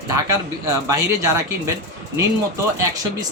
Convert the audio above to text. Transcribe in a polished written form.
ঢাকার বাইরে যারা কিনবেন নিম্নত 120।